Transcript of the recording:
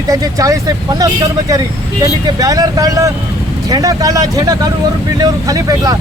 त्यांचे 40 ते 50 कर्मचारी, त्यांनी ते बॅनर काढलं, झेंडा काढला, झेंडा काढून वरून बिल्डिंगवरून खाली फेकला.